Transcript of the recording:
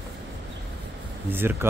Зеркала.